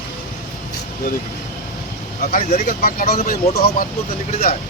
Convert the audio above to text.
જો નીકળી. આ ખાલી જરીક જ ભાગ કાઢવાનો છે, પછી મોટો હાવ પાતળું તો નીકળી જાય.